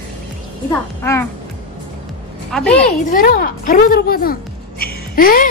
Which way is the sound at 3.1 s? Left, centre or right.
Left.